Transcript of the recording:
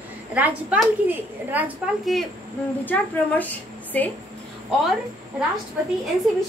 राज्यपाल के विचार परामर्श से और राष्ट्रपति NC.